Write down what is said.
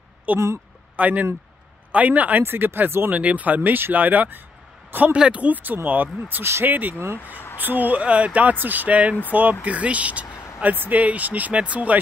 Um eine einzige Person, in dem Fall mich leider, komplett Ruf zu morden, zu schädigen, darzustellen vor Gericht, als wäre ich nicht mehr